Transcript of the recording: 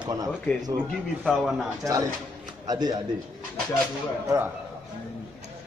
Corner. Okay, so you give me power now. Charlie, I dey, I dey. It shall be well. All right.